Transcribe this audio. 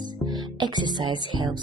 Exercise helps.